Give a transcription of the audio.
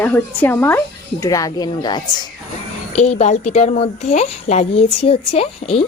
এটা হচ্ছে আমার ড্রাগন গাছ। এই বালতিটার মধ্যে লাগিয়েছি হচ্ছে এই।